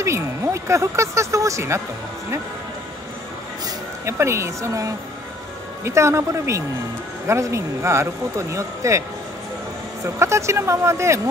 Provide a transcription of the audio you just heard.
瓶をもう一回復活させてほしいなと思うんですね。やっぱりそのリターナブル瓶、ガラス瓶があることによって、その形のままで。